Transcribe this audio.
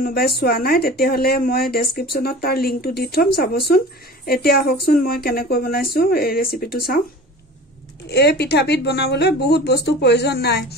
কোনোবাই চোৱা নাই, তেতিয়াহ'লে মই ডেছক্ৰিপশ্যনত তাৰ লিংকটো দি থ'ম, চাবচোন। এতিয়া আহকচোন, মই কেনেকৈ বনাইছোঁ এই ৰেচিপিটো চাওঁ। এই পিঠাবিধ বনাবলৈ বহুত বস্তু প্ৰয়োজন নাই।